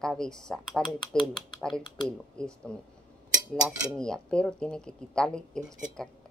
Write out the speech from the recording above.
Cabeza, para el pelo, esto, la semilla, pero tiene que quitarle este.